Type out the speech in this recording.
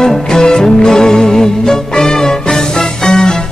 To me.